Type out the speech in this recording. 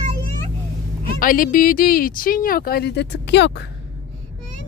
Ali büyüdüğü için yok. Ali'de tık yok.